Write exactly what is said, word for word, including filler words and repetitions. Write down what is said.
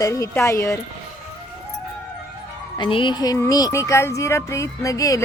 तर ही टायर आणि हे नी निकाल जी रात्री इथनं गेलं.